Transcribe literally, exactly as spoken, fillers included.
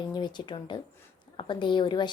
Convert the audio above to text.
അരിഞ്ഞു വെച്ചിട്ടുണ്ട്. അപ്പം ദേ ഒരു വശം.